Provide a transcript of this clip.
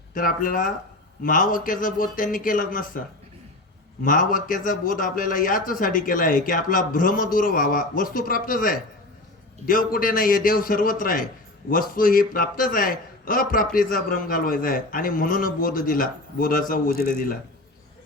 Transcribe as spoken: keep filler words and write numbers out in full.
तर आपल्याला महावाक्याचा बोध त्यांनी केलाच नसता. महावाक्याचा बोध आपल्याला याचसाठी केला आहे की आपला भ्रम दूर व्हावा. वस्तू प्राप्तच आहे, देव कुठे नाही आहे, देव सर्वत्र आहे. वस्तू ही प्राप्तच आहे, अप्राप्तीचा भ्रम घालवायचा आहे आणि म्हणून बोध दिला, बोधाचा उजेड दिला.